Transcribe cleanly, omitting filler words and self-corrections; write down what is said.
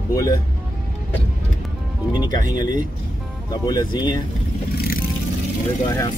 Bolha do mini carrinho ali, da bolhazinha. Vamos ver qual é a reação.